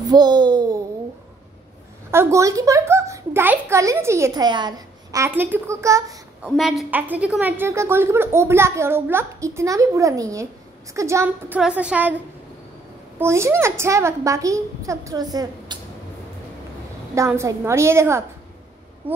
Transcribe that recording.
वो और गोलकीपर को डाइव कर लेना चाहिए था यार। एटलेटिको मैड्रिड का गोलकीपर ओब्लाक है, और ओब्लाक इतना भी बुरा नहीं है। उसका जंप थोड़ा सा शायद पोजीशनिंग अच्छा है, बाकी सब थोड़ा सा डाउन साइड में। और ये देखो आप, वो।